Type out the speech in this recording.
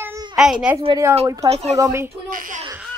Hey, next video we post, we're gonna be.